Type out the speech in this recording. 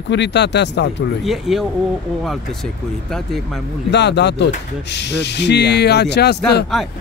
Securitatea statului. E o altă securitate, mai mult legată Da, tot. De Și aceasta. Dar, hai,